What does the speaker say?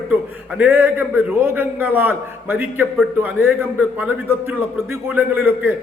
അനേകം പേർ രോഗങ്ങളാൽ മരിക്കപ്പെട്ടു. അനേകം പേർ പലവിധത്തിലുള്ള പ്രതികൂലങ്ങളിലൊക്കെ.